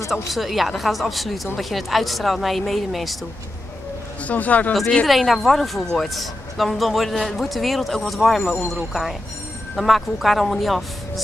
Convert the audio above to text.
Ja, daar gaat het absoluut om, dat je het uitstraalt naar je medemens toe. Dus dan zou dan dat iedereen daar warm voor wordt. Dan wordt de wereld ook wat warmer onder elkaar. Dan maken we elkaar allemaal niet af.